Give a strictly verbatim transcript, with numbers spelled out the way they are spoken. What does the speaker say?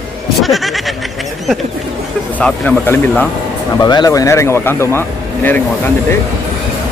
சாப்பிட்டு நம்ம கிளம்பிடலாம். நம்ம வேலை கொஞ்ச நேரம் இங்கே உக்காந்தோமா, கொஞ்ச நேரம் இங்கே உக்காந்துட்டு.